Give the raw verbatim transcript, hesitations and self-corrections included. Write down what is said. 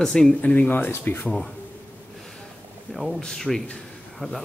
Never seen anything like this before. The old street. I hope that.